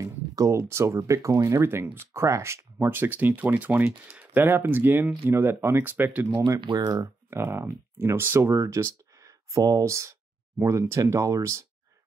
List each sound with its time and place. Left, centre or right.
0.0 s speech: right
6.8 s speech: right
7.2 s speech: right